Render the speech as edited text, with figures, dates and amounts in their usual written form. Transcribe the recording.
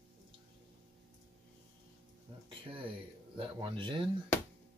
Okay, that one's in.